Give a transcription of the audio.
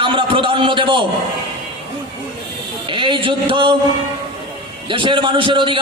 আমরা প্রাধান্য দেব। এই যুদ্ধ দেশের মানুষের অধিকার।